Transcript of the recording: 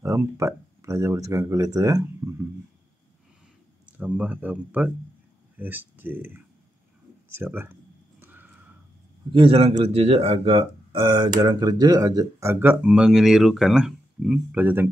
4. Pelajar boleh tekan kalkulator ya. Tambah 4 SJ. Siaplah. Okey, jalan kerja je agak mengelirukan lah. Pelajar.